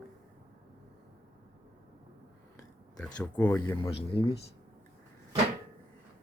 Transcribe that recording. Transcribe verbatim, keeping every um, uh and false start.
Так що в кого є можливість.